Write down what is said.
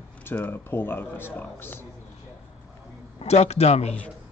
to pull out of this box. Duck Dummy.